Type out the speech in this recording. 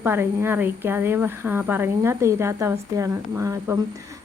പറഞ്ഞറിയിക്കാതെ പറഞ്ഞാൽ തീരാത്ത അവസ്ഥയാണ്. ഇപ്പം.